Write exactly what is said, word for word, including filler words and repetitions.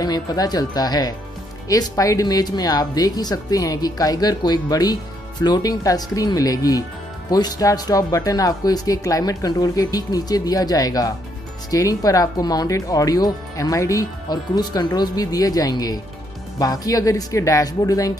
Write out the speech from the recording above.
में पता चलता है। इस स्पाइड इमेज में आप देख ही सकते हैं कि काइगर को एक बड़ी floating touch screen मिलेगी। Push start stop button आपको इसके क्लाइमेट कंट्रोल के ठीक नीचे दिया जाएगा। स्टीयरिंग पर आपको mounted audio, M I D और क्रूज कंट्रोल्स भी दिए जाएंगे। बाकी अगर इसके डैशबोर्ड डिज़ाइन।